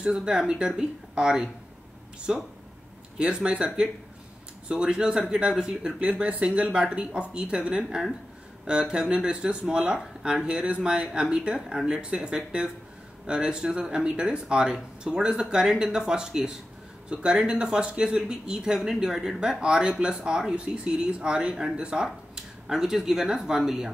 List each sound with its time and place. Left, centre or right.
0.0 s speech: centre